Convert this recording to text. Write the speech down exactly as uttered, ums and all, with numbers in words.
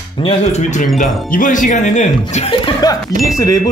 안녕하세요, 조이트로입니다. 이번 시간에는 이엑스 레볼.